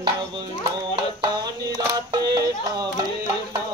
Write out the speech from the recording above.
નવ નોરતાની રાતે આવે.